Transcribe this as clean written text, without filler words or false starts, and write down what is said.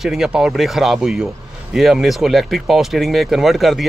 Steering या power break ख़राब हुई हो। ये हमने इसको electric power steering में कन्वर्ट कर दिया।